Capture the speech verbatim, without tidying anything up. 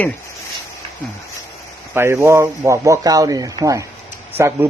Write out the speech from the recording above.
ไปบ่บอกบ่กล่าวนี่ห้วยสักบือ